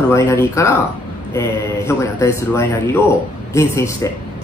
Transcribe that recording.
ワイナリーから、評価に値するワイナリーを厳選して。